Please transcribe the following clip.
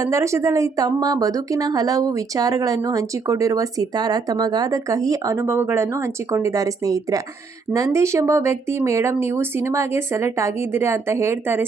ಸಂದರ್ಶನದಲ್ಲಿ ತಮ್ಮ ಬದುಕಿನ ಹಲವು ವಿಚಾರಗಳನ್ನು ಹಂಚಿಕೊಂಡಿರುವ ಸಿತಾರಾ ತಮಗಾದ ಕಹಿ ಅನುಭವಗಳನ್ನು ಹಂಚಿಕೊಂಡಿದ್ದಾರೆ ಸ್ನೇಹಿತರೆ. ನಂದೀಶ್ ಎಂಬ ವ್ಯಕ್ತಿ, ಮೇಡಮ್ ನೀವು ಸಿನಿಮಾಗೆ ಸೆಲೆಕ್ಟ್ ಆಗಿದ್ದೀರಾ ಅಂತ ಹೇಳ್ತಾರೆ.